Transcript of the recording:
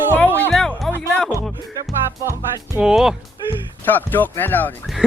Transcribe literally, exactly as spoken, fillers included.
เอาอีกแล้ว เอาอีกแล้ว จะปลาปลอมปลาจริง โอ้ ชอบโจกนะเราเนี่ย